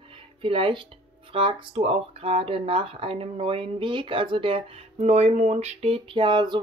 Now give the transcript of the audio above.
Vielleicht fragst du auch gerade nach einem neuen Weg. Also der Neumond steht ja,